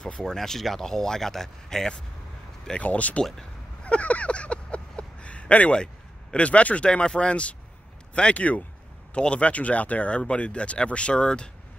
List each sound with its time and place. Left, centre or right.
0.2 s speech: centre
2.8 s speech: left
3.8 s a sound: left
6.3 s speech: left